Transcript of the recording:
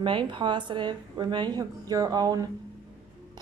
Remain positive, remain your own.